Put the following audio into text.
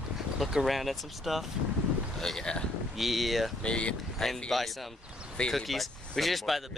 Look around at some stuff. Oh yeah. Yeah. Maybe and buy some cookies. We should just buy the